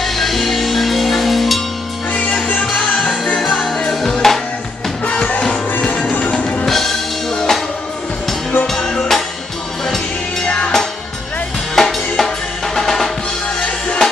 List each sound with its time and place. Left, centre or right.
0.0 s music: centre
2.6 s music: centre
5.0 s music: left
6.6 s music: centre
8.6 s music: centre
10.4 s music: left
11.7 s drum: centre
13.6 s music: left